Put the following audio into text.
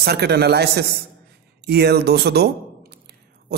Circuit analysis EL 202।